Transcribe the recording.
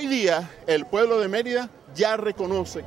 Hoy día el pueblo de Mérida ya reconoce.